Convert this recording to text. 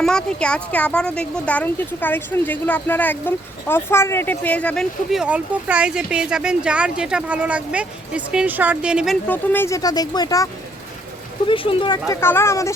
মা থেকে আজকে আবারও দেখব দারুণ কিছু কালেকশন, যেগুলো আপনারা একদম অফার রেটে পেয়ে যাবেন, খুবই অল্প প্রাইজে পেয়ে যাবেন। যার যেটা ভালো লাগবে স্ক্রিনশট দিয়ে নেবেন। প্রথমেই যেটা দেখবো, এটা খুবই সুন্দর একটা কালার। আমাদের।